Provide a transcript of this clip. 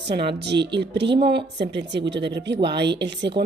Personaggi, il primo sempre inseguito dai propri guai e il secondo